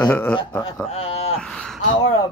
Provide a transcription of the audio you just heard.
Ahora.